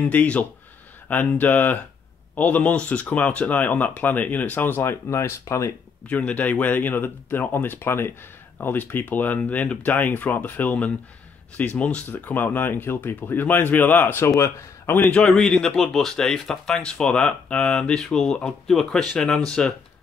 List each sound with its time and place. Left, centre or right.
0.0 s speech: centre
5.1 s speech: left
6.0 s speech: centre
14.3 s speech: left
15.2 s speech: centre